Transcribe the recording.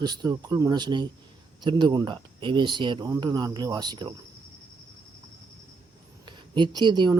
கிறிஸ்துவுக்குள் மனுஷனை தெரிந்து கொண்டார். எபேசியர் 1:4 வாசிக்கிறோம். நித்திய தேவன்.